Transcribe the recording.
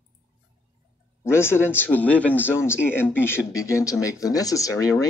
Residents who live in zones A and B should begin to make the necessary arrangements.